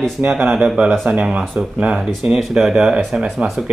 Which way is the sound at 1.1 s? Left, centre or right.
Right.